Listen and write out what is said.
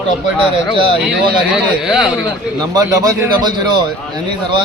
प्रॉपर्टर यांच्या इनोव्हा गाडीचे नंबर 3300 यांनी सर्व.